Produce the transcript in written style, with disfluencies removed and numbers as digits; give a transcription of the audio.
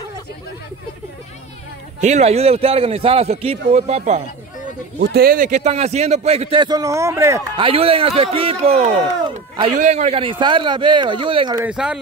Gilo, ayude usted a organizar a su equipo, papá. ¿Ustedes qué están haciendo, pues? Que ustedes son los hombres. Ayuden a su equipo. Ayuden a organizarla, veo. Ayuden a organizarla.